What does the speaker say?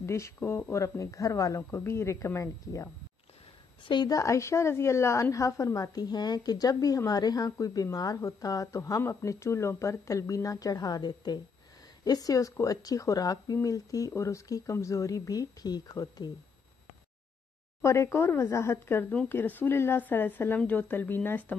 Dish को और अपने घर वालों को भी रिकमेंड किया। सईदा आयशा रज़ी अल्लाह अन्हा फरमाती हैं कि जब भी हमारे यहाँ कोई बीमार होता तो हम अपने चूल्हों पर तलबीना चढ़ा देते, इससे उसको अच्छी खुराक भी मिलती और उसकी कमज़ोरी भी ठीक होती। और एक और वजाहत कर दूं कि रसूलुल्लाह सल्लल्लाहु अलैहि वसल्लम जो तलबीना इस्तेमाल